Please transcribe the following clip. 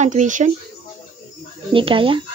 Ang tuition? Hindi kaya?